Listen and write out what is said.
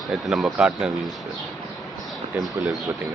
நேற்று நம்ம காட்டின வியூஸ் டெம்பிள் இருக்குது பார்த்தீங்களா.